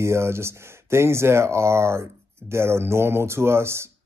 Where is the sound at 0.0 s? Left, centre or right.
Right.